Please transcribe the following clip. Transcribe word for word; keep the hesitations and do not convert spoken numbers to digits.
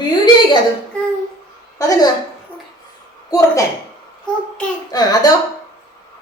വീഡിയോയ്ക്കത് അതെന്നാ? കുറുക്കൻ. ആ, അതോ?